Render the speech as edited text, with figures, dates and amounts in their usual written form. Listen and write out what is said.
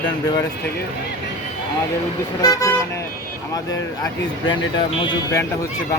And beverage থেকে। আমাদের উদ্দেশ্যটা হচ্ছে মানে আমাদের আকিজ ব্র্যান্ড, এটা মজু ব্র্যান্ডটা হচ্ছে।